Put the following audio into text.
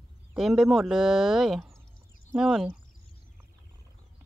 เต็มไปหมดเลย นู่น